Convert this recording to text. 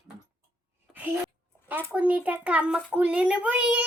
এখন এটাকে আমরা খুলে নেবো।